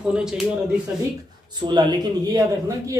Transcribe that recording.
होने चाहिए और अधिक से अधिक 16। लेकिन ये याद रखना कि